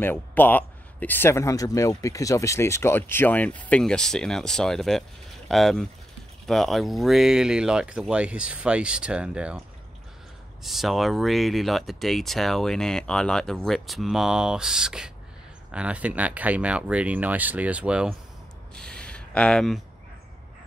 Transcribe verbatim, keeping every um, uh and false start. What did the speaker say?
Mil, but it's seven hundred mil because obviously it's got a giant finger sitting out the side of it. Um, but I really like the way his face turned out. So I really like the detail in it. I like the ripped mask, and I think that came out really nicely as well. Um,